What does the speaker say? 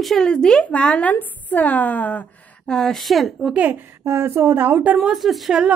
Shell is the valence shell. Okay, so the outermost shell.